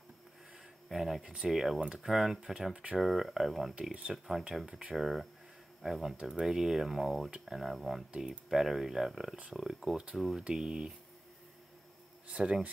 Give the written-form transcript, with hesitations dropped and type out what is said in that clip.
And I can say I want the current per temperature, I want the setpoint temperature, I want the radiator mode, and I want the battery level. So we go through the settings.